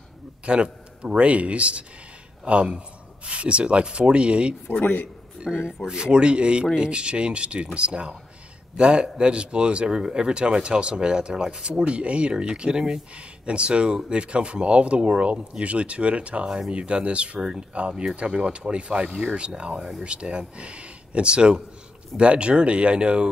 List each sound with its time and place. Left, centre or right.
0.5 s a man's voice: right
13.1 s speech: right
17.4 s speech: right
17.7 s speech: right